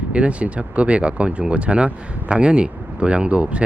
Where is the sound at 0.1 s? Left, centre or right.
Right.